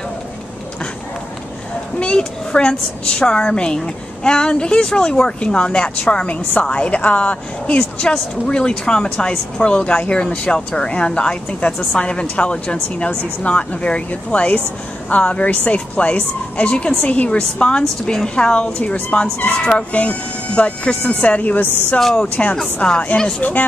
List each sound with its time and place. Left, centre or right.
2.0 s a woman's voice: left
19.9 s a woman's voice: left
22.0 s a woman's voice: centre
22.3 s a woman's voice: left